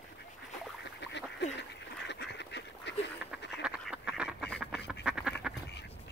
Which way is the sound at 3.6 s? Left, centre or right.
Centre.